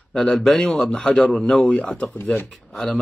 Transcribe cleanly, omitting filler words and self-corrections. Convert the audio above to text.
الألباني وابن حجر والنووي أعتقد ذلك على ما.